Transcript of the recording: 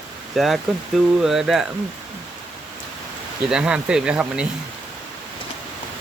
จากคนตัวดำ กินอาหารเสริมแล้วครับวันนี้